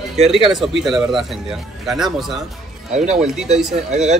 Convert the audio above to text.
Qué rica la sopita, la verdad, gente, ¿eh? Ganamos, ¿ah? Hay una vueltita, dice. Acá.